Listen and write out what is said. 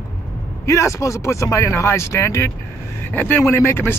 You're not supposed to put somebody in a high standard, and then when they make a mistake,